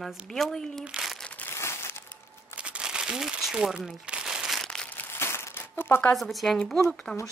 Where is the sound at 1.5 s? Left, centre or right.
Left.